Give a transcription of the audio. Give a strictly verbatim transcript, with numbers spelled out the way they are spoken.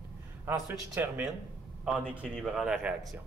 Ensuite, je termine en équilibrant la réaction.